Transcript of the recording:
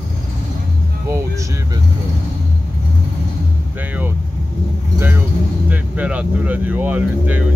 Voltímetro. Tenho temperatura de óleo e tenho